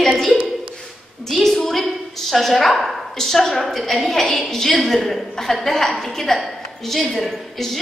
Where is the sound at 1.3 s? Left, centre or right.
Centre.